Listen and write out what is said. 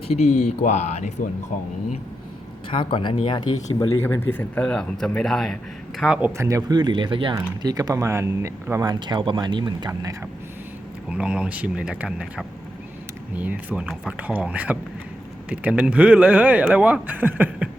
ที่ดีกว่าในส่วนของ ข้าวก่อนหน้านี้ที่คิมเบอร์รี่เขาเป็นพรีเซนเตอร์ผมจำไม่ได้ ข้าวอบธัญพืชหรืออะไรสักอย่างที่ก็ประมาณแคลประมาณนี้เหมือนกันนะครับ ผมลองชิมเลยแล้วกันนะครับ นี้ส่วนของฟักทองนะครับ ติดกันเป็นพืชเลยเฮ้ยอะไรวะ